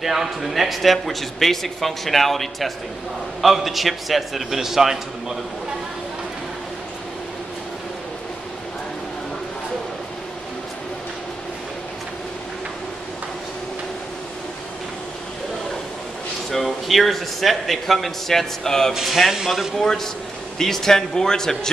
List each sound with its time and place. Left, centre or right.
0.0 s speech: centre
16.4 s speech: centre
19.0 s speech: centre
19.8 s speech: centre